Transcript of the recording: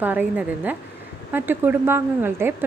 പറയുന്നതെന്ന് മറ്റു കുടുംബാംഗങ്ങളുടെ.